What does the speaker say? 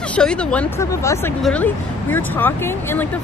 To show you the one clip of us, like literally we were talking and like the